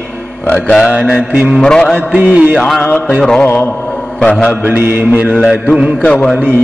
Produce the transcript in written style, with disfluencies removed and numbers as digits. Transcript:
Wa kanat imraati 'aqira fahab li min ladunka.